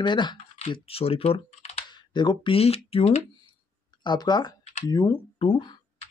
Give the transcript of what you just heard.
में ना, ये सॉरी फॉर, देखो PQ आपका U2।